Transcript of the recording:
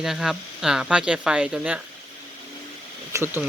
นะครับภาคจ่ายไฟตัวเนี้ย ชุดตรง